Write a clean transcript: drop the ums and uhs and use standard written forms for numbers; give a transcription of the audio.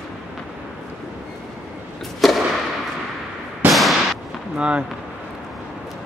Nei.